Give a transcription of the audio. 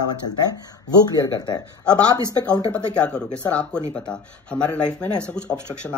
चलता है वो क्लियर करता है। अब आप इस पे काउंटर पता है क्या करोगे, सर आपको नहीं पता हमारे लाइफ में ना ऐसा कुछ ऑब्स्ट्रक्शन।